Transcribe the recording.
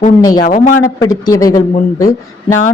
உன்னை அவமானப்படுத்தியவர்கள் முன்பு நான்.